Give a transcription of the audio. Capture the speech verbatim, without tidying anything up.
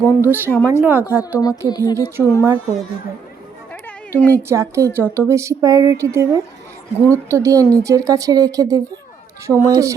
বন্ধুর সামান্য আঘাত তোমাকে ভেঙে চুরমার করে দেবে। তুমি যাকে যত বেশি প্রায়োরিটি দেবে, গুরুত্ব দিয়ে নিজের কাছে রেখে দেবে, সময়ের।